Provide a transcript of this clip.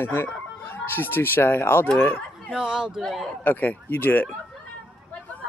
She's too shy. I'll do it. No, I'll do it. Okay, you do it.